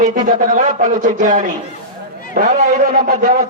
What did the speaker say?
ప్రతి జతను కూడా పళ్ళు చెక్ చేయాలి. 5వ నెంబర్ దేవస్థానం.